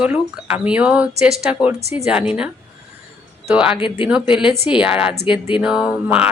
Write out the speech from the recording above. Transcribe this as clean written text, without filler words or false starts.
চলুক, আমিও চেষ্টা করছি, জানি না। তো আগের দিনও পেলেছি আর আজকের দিনও মা।